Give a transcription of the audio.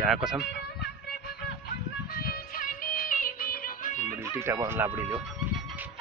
आएको छौँ। बुढी टिकटक बनाउनु ला बुढीले हो।